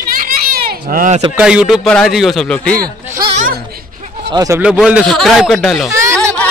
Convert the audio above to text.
हाँ, सबका यूट्यूब पर आ जाइए सब लोग, ठीक है? और सब लोग बोल दो सब्सक्राइब कर डालो।